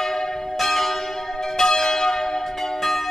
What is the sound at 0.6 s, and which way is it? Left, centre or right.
Church bell, centre.